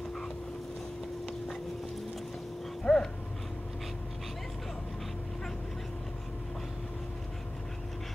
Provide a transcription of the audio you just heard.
Her. Whistle. Here comes the whistle.